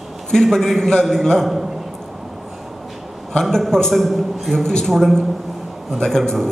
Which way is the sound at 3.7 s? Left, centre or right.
Centre.